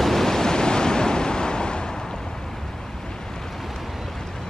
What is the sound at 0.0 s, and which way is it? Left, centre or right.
Waves, centre.